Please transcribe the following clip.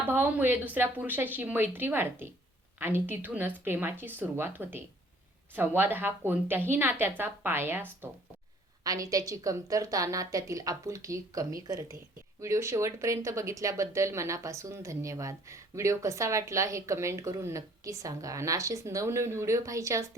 अभावामुळे दुसऱ्या पुरुषाशी मैत्री वाढते आणि तिथूनच प्रेमाची सुरुवात होते. संवाद हा कोणत्याही नात्याचा पाया असतो आणि त्याची कमतरता नात्यातील आपुलकी कमी करते. व्हिडिओ शेवटपर्यंत बघितल्याबद्दल मनापासून धन्यवाद. व्हिडिओ कसा वाटला हे कमेंट करून नक्की सांगा आणि असेच नवनवीन व्हिडिओ पाहायचे असतील.